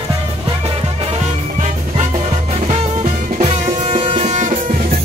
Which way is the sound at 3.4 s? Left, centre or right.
Right.